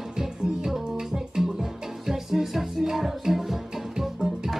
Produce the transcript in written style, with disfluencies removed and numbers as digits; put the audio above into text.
Sexy, oh, sexy, sexy, sexy, oh, sexy.